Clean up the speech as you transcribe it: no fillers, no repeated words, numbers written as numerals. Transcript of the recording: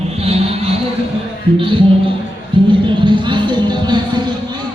จ่ายมาหมายเลข16 คุณพงษ์ชูเจ้า คลาสสิกจะแบกไปอีกไหม